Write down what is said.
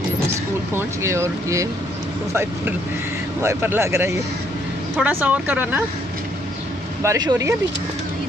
School पहुंच गए और ये वाइपर लग रहा है। ये थोड़ा सा और करो ना, बारिश हो रही है अभी।